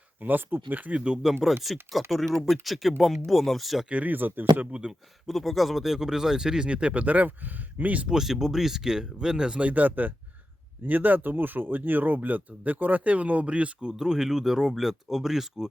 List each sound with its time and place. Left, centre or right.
0.2 s speech: right
1.6 s speech: centre
3.8 s speech: right
4.1 s speech: right
4.7 s speech: centre
5.2 s speech: centre; by 8.0 s right
8.0 s speech: centre; by 13.7 s right
13.9 s speech: centre